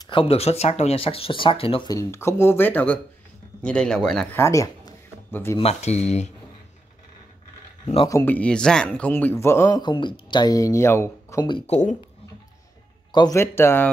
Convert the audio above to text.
Không được xuất sắc đâu nha, xuất sắc thì nó phải không có vết nào cơ. Như đây là gọi là khá đẹp, bởi vì mặt thì nó không bị rạn, không bị vỡ, không bị chảy nhiều, không bị cũ. Có vết.